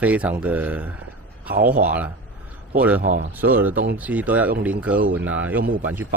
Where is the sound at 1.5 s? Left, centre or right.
Right.